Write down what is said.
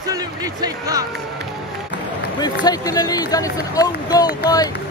Absolutely take that. We've taken the lead and it's an own goal by